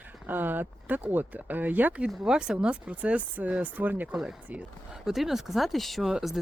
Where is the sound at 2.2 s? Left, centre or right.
Centre; by 4.2 s right.